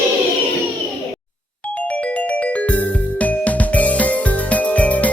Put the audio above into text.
(no speech)